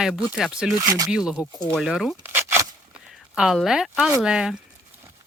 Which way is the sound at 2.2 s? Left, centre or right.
Right.